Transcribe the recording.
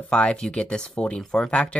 5, you get this folding form factor.